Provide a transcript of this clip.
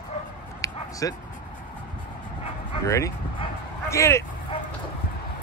Sit. You ready? Get it!